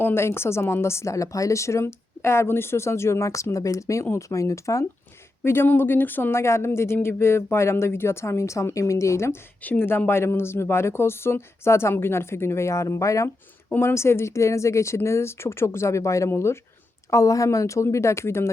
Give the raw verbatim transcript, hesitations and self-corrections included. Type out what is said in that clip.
Onu da en kısa zamanda sizlerle paylaşırım. Eğer bunu istiyorsanız yorumlar kısmında belirtmeyi unutmayın lütfen. Videomun bugünlük sonuna geldim. Dediğim gibi bayramda video atar mıyım tam emin değilim. Şimdiden bayramınız mübarek olsun. Zaten bugün Arife günü ve yarın bayram. Umarım sevdiklerinize geçirdiğiniz çok çok güzel bir bayram olur. Allah'a emanet olun. Bir dahaki videomda